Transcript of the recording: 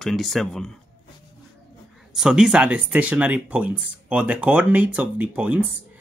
27. So these are the stationary points or the coordinates of the points.